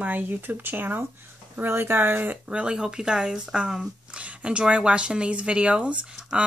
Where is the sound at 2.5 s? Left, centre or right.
Right.